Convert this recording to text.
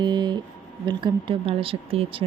Welcome to Balasakthi.